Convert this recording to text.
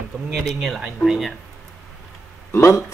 Cũng nghe đi nghe lại như thầy nha. Month.